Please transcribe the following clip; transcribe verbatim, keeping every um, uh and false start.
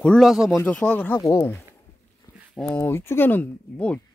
골라서 먼저 수확을 하고, 어, 이쪽에는 뭐.